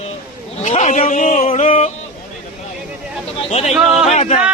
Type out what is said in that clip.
3.